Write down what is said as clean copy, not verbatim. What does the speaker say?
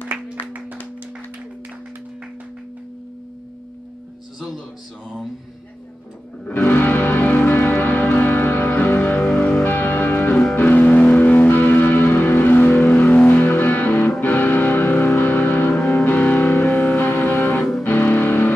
This is a love song.